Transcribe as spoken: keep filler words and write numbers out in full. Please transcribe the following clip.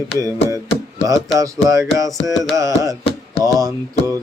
প্রেমের বাতাস লাগাছে যার অন্তরে।